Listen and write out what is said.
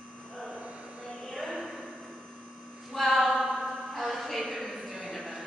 Oh, like Anne? Well, Kelly Chapin was doing it, but.